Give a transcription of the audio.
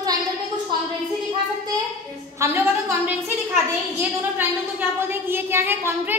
Triangle में कुछ congruency दिखा सकते हैं हम लोग। अगर कॉन्ग्रुएंसी दिखा दें ये दोनों ट्रायंगल को क्या बोलते हैं कि ये क्या है, कॉन्ग्रुएंट।